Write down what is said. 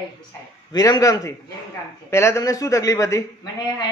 સાહેબ. વિરમગામથી? વિરમગામથી. પહેલાં તમને શું તકલીફ હતી? મને.